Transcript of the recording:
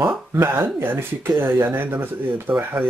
معا، يعني عندما بطبيعة الحال.